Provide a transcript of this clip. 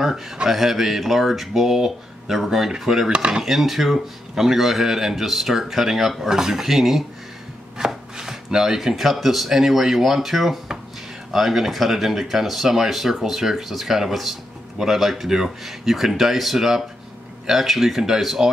I have a large bowl that we're going to put everything into. I'm going to go ahead and just start cutting up our zucchini. Now you can cut this any way you want to. I'm going to cut it into kind of semicircles here because it's kind of what I like to do. You can dice it up. Actually, you can dice all